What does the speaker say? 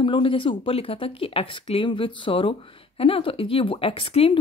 हम लोग ने जैसे ऊपर लिखा था कि exclaimed with sorrow, है ना, तो ये वो एक्सक्लेम्ड।